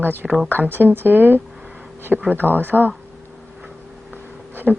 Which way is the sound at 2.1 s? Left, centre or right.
Centre.